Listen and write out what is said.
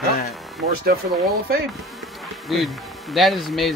More stuff for the Wall of Fame. Dude, that is amazing.